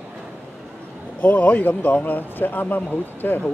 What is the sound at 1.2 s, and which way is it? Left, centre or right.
Speech, left.